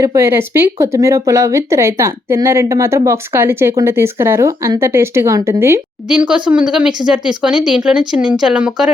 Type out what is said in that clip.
పోయే రెసిపీ కొత్తిమీర పులావ్ విత్ రైతా. తిన్నారంటే మాత్రం బాక్స్ ఖాళీ చేయకుండా తీసుకురారు, అంత టేస్టీగా ఉంటుంది. దీనికోసం ముందుగా మిక్సీ జార్ తీసుకొని దీంట్లోనే చిన్న అల్లం ముక్క,